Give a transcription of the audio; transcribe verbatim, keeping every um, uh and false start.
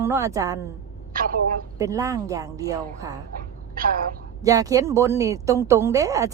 เนาะอาจารย์ ครับผม เป็นล่างอย่างเดียวค่ะ ครับ อยากเห็นบนนี่ตรงๆเด้อา